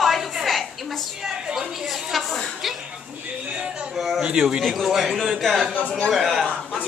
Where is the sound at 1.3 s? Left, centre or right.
Centre.